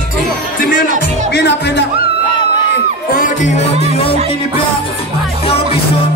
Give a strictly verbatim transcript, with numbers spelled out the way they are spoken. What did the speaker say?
Si mimi mimi napenda odi odi odi ukinipea.